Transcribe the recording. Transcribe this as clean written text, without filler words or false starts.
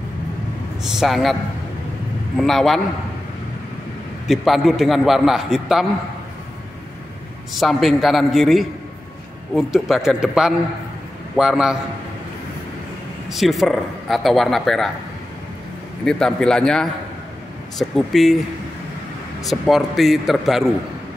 Sangat menawan, dipandu dengan warna hitam samping kanan kiri. Untuk bagian depan warna silver atau warna perak. Ini tampilannya Scoopy Sporty terbaru.